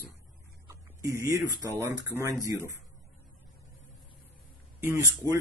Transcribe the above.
И верю в талант командиров. И нисколько.